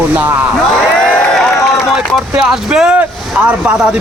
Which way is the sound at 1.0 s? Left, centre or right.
Centre.